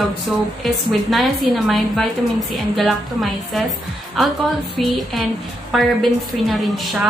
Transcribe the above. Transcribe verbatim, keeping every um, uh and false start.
Soap is with niacinamide, vitamin C, and galactomyces. Alcohol-free and paraben-free na rin siya.